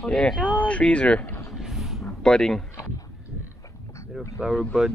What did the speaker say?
Yeah, trees are budding. Little flower buds.